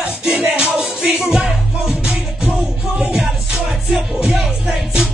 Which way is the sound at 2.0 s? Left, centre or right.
Centre.